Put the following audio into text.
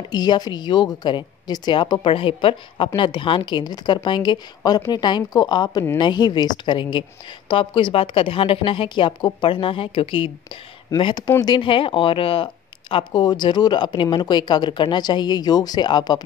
या फिर योग करें, जिससे आप पढ़ाई पर अपना ध्यान केंद्रित कर पाएंगे और अपने टाइम को आप नहीं वेस्ट करेंगे। तो आपको इस बात का ध्यान रखना है कि आपको पढ़ना है, क्योंकि महत्वपूर्ण दिन है और आपको ज़रूर अपने मन को एकाग्र करना चाहिए। योग से आप अपने